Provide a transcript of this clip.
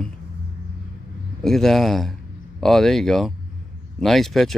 Look at that. Oh, there you go. Nice picture.